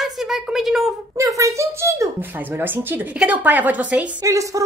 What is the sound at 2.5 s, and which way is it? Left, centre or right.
Speech, right.